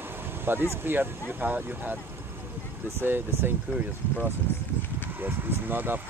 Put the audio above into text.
But it's clear you had the same curious process. Yes, it's not up.